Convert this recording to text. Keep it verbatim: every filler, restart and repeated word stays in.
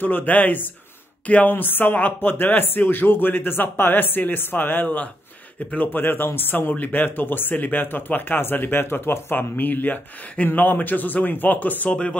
dez, que a unção apodrece o jugo, ele desaparece, ele esfarela. E pelo poder da unção eu liberto você, liberto a tua casa, liberto a tua família. Em nome de Jesus eu invoco sobre você.